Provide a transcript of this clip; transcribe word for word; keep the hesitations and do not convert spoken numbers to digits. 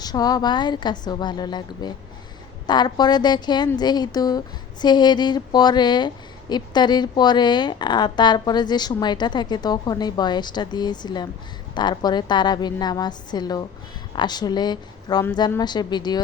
সবার কাছেও ভালো লাগবে। তারপরে দেখেন, যেহেতু সেহেরির পরে ইফতারির পরে তারপরে যে সময়টা থাকে তখন এই বয়সটা দিয়েছিলাম। তারপরে তারাবির নামাজ ছিল। আসলে রমজান মাসে ভিডিও।